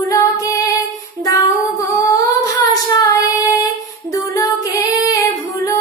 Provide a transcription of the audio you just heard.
পুলকে দাও গো ভাসায়ে, দুলোকে।